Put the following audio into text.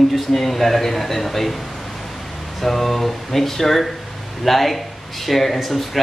Juice niya yung ilalagay natin, okay? So, make sure, like, share, and subscribe.